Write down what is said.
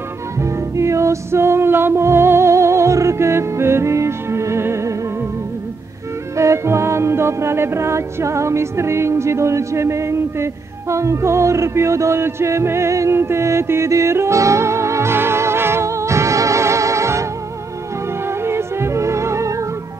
Io son l'amor che ferisce, e quando fra le braccia mi stringi dolcemente, ancor più dolcemente ti dirò: amami se vuoi.